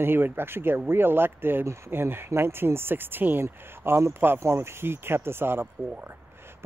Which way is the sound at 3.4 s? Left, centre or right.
Right.